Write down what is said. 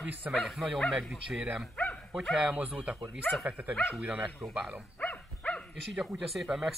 Visszamegyek, nagyon megdicsérem, hogyha elmozdult, akkor visszafektetem és újra megpróbálom. És így a kutya szépen.